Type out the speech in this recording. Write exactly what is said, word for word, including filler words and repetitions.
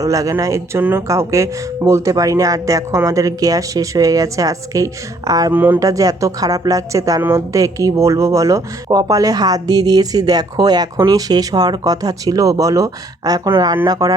লাগে না, এর জন্য কাউকে বলতে পারি না। আর দেখো আমাদের গ্যাস শেষ হয়ে গেছে আজকেই, আর মনটা যে এত খারাপ লাগছে তার মধ্যে কি বলবো বলো। কপালে হাত দিয়ে দিয়েছি, দেখো এখনই শেষ হওয়ার কথা ছিল বলো, এখন রান্না করা।